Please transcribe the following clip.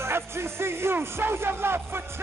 FGCU, show your love for